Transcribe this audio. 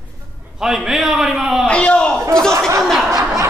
はい、面上がります。はいよ、浮上してくんな。